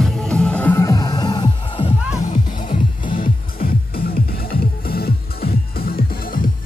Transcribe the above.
(no speech)